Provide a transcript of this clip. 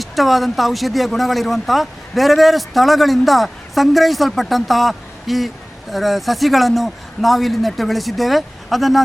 ವಿಶಿಷ್ಟವಾದಂಥ ಔಷಧೀಯ ಗುಣಗಳಿರುವಂಥ ಬೇರೆ ಬೇರೆ ಸ್ಥಳಗಳಿಂದ ಸಂಗ್ರಹಿಸಲ್ಪಟ್ಟಂತಹ ಈ ಸಸಿಗಳನ್ನು ನಾವು ಇಲ್ಲಿ ನೆಟ್ಟು ಬೆಳೆಸಿದ್ದೇವೆ. ಅದನ್ನು.